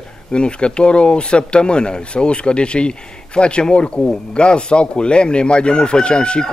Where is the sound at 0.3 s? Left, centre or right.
Left.